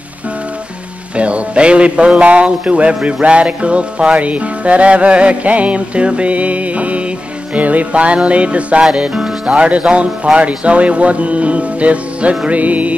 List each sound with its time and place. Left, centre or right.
1.1 s speech: right
12.4 s music: right